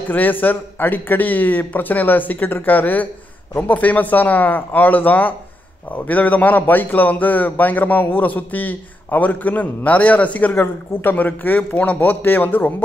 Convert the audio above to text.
Racer அடிக்கடி பிரச்சனையில் சிக்கிட்டு இருக்காரு. ரொம்ப ஃபேமஸான ஆள் தான். விதவிதமான பைக்கில் வந்து பயங்கரமாக ஊரை சுற்றி அவருக்குன்னு நிறையா ரசிகர்கள் கூட்டம் இருக்குது. போன பர்த்டே வந்து ரொம்ப.